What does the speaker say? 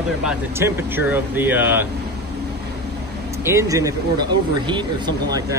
About the temperature of the engine, if it were to overheat or something like that.